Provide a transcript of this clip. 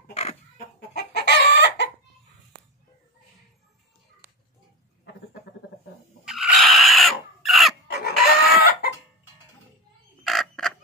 (no speech)